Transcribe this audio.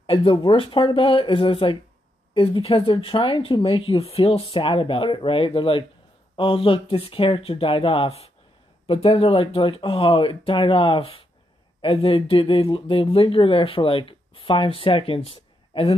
And the worst part about it is it's like, is because they're trying to make you feel sad about it, right? They're like, oh, look, this character died off. But then they're like, oh, it died off. And they linger there for like 5 seconds, and then